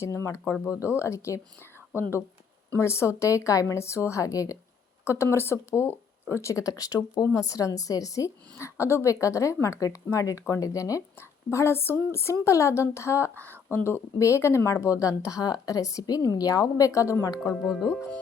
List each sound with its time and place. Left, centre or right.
0.0 s speech: left
5.0 s speech: left
8.5 s speech: left
11.5 s speech: left
13.4 s speech: right
13.7 s a woman's voice: left
17.7 s speech: centre